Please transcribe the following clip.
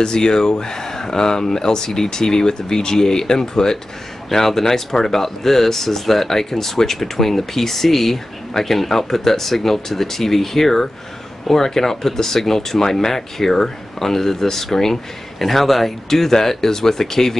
Vizio LCD TV with the VGA input. Now the nice part about this is that I can switch between the PC, I can output that signal to the TV here, or I can output the signal to my Mac here onto this screen. And how I do that is with a KV.